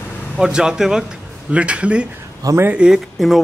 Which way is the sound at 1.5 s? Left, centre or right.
Right.